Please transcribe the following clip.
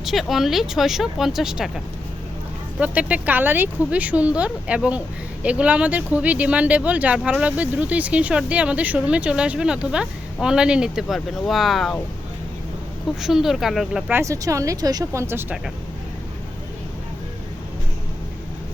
হচ্ছে অনলি 650 টাকা। প্রত্যেকটা কালারই খুবই সুন্দর এবং এগুলো আমাদের খুবই ডিমান্ডেবল। যার ভালো লাগবে দ্রুত স্ক্রিনশট দিয়ে আমাদের শোরুমে চলে আসবেন অথবা অনলাইনে নিতে পারবেন। ওয়াও, খুব সুন্দর কালারগুলো। প্রাইস হচ্ছে অনলি 650 টাকা।